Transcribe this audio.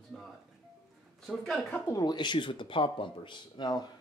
Not. So we've got a couple little issues with the pop bumpers. Now,